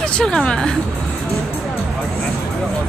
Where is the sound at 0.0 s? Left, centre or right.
Centre.